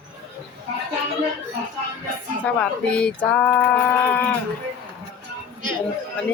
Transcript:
สวัสดีจ้า วันนี้